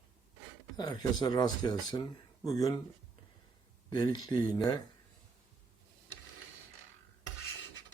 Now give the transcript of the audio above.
Herkese rast gelsin. Bugün delikli iğne.